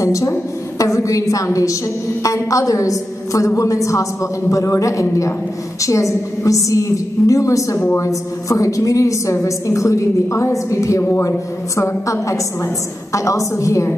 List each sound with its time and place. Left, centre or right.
0.0 s a woman's voice: left
12.1 s a woman's voice: left